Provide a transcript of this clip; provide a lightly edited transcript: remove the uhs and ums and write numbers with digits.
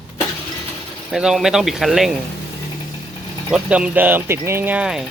ไม่ต้องบิดคันเร่ง รถเดิมๆติดง่ายๆ